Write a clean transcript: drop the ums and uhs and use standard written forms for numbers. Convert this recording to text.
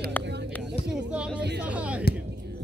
That shit was still on our side.